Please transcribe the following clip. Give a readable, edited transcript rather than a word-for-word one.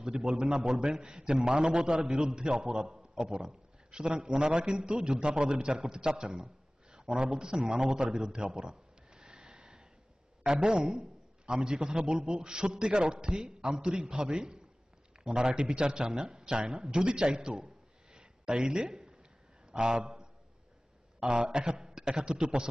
শব্দটি বলবেন না, বলবেন যে মানবতার বিরুদ্ধে অপরাধ অপরাধ। সুতরাং ওনারা কিন্তু যুদ্ধাপরাধের বিচার করতে চাচ্ছেন না, ওনারা বলতেছেন মানবতার বিরুদ্ধে অপরাধ। এবং আমি যে কথাটা বলবো, সত্যিকার অর্থে আন্তরিকভাবে ওনারা একটি বিচার চান না, চায় না। যদি চাইতো তাইলে 71 টু।